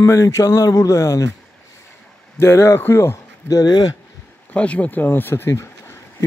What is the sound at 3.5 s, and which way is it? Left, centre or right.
Speech, left.